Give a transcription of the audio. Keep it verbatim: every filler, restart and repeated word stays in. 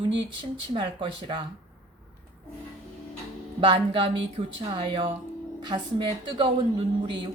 눈이 침침할 것이라. 만감이 교차하여 가슴에 뜨거운 눈물이.